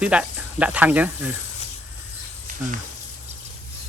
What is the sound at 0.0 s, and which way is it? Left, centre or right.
Speech, centre.